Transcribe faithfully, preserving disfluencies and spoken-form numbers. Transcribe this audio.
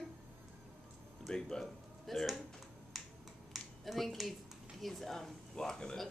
The big button. There. This one? I think he's he's um Locking it.